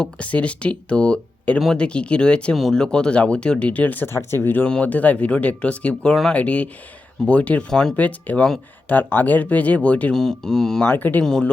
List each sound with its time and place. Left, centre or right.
0.2 s speech: left
2.6 s speech: centre
2.8 s speech: centre
4.0 s speech: left
4.6 s speech: left
7.7 s speech: centre
7.9 s speech: left
10.2 s speech: centre
10.9 s speech: left
11.2 s speech: centre